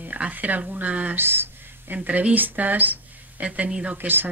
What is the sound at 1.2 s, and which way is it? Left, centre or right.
Speech, right.